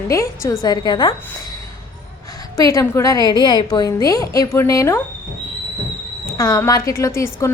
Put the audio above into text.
చూసారు కదా, పీఠం కూడా రెడీ అయిపోయింది. ఇప్పుడు నేను మార్కెట్లో తీసుకున్న.